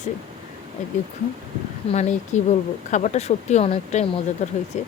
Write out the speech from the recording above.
এই দেখুন, মানে কি বলবো, খাবারটা সত্যি অনেকটাই মজাদার হয়েছে।